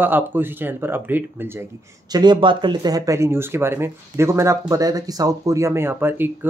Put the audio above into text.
आपको इसी चैनल पर अपडेट मिल जाएगी। चलिए अब बात कर लेते हैं पहली न्यूज़ के बारे में। देखो, मैंने आपको बताया था कि साउथ कोरिया में यहाँ पर एक